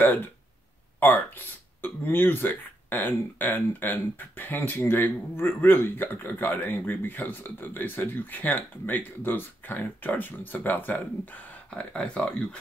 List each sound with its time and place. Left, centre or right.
0.0 s speech: left; by 12.4 s centre